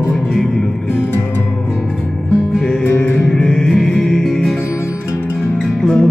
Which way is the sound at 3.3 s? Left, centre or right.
Centre.